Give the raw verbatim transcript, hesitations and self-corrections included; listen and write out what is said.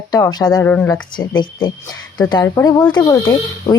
একটা অসাধারণ লাগছে দেখতে। তো তারপরে বলতে বলতে ওই।